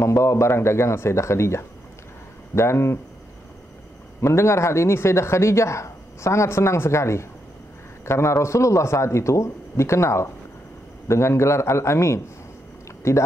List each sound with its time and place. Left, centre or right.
0.0 s speech: left
4.2 s a man's voice: left